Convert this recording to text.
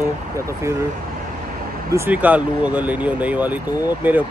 या तो फिर दूसरी कार लूँ अगर लेनी हो नई वाली, तो वो मेरे।